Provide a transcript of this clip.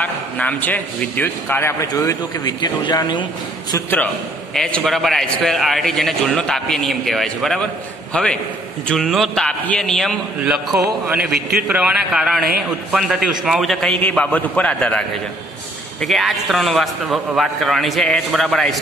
નામ છે વિદ્યુત. કાલે આપણે જોયું હતું કે વિદ્યુત ઉર્જાનું સૂત્ર H બરાબર I square RT, જેને જૂલનો તાપીય નિયમ કહેવાય છે, બરાબર. હવે જૂલનો તાપીય નિયમ લખો અને વિદ્યુત પ્રવાહના કારણે ઉત્પન્ન થતી ઉષ્મા ઉર્જા કઈ કઈ બાબત ઉપર આધાર રાખે છે. એટલે કે આ જ ત્રણ વાત કરવાની છે. એચ બરાબર આઈ.